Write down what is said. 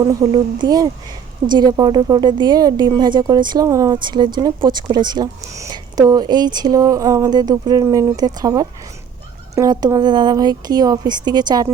হলুদ দিয়ে, জিরে পাউডার ফাউডার দিয়ে ডিম ভাজা করেছিলাম, আর আমার ছেলের জন্য পোচ করেছিলাম। তো এই ছিল আমাদের দুপুরের মেনুতে খাবার। আর তোমাদের দাদাভাই কি অফিস থেকে চাটনি।